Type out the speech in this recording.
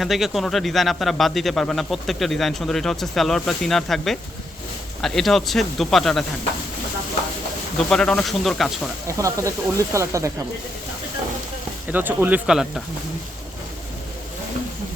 এখান থেকে কোনোটা ডিজাইন আপনারা বাদ দিতে পারবেন না, প্রত্যেকটা ডিজাইন সুন্দর। এটা হচ্ছে সালোয়ার প্লাস ইনার থাকবে, আর এটা হচ্ছে দোপাটাটা থাকবে। দোপাটাটা অনেক সুন্দর কাজ করা। এখন আপনাদেরকে অলিভ কালারটা দেখাবো। এটা হচ্ছে অলিভ কালারটা।